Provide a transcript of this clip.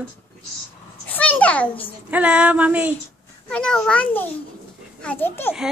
Windows. Hello, mommy. Hello, running. How did it?